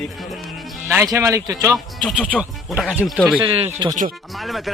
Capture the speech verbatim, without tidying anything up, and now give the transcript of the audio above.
নাই ছে মালিক তো, চ। চ চ চ, ওটা কাছে উঠতে হবে। চ, চ, চ, চ। চ।